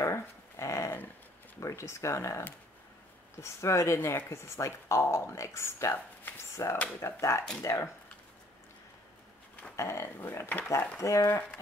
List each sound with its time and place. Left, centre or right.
0.0 s dog: left
1.6 s speech: left
9.8 s speech: left